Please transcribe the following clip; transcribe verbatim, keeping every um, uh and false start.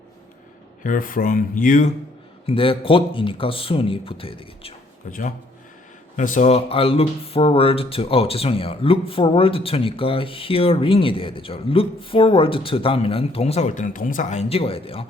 Hear from you. 근데 곧이니까 soon이 붙어야 되겠죠. 그죠? 그래서 I look forward to, 어, 죄송해요. Look forward to니까 hearing이 돼야 되죠. Look forward to 다음에는 동사 올 때는 동사 ing가 와야 돼요.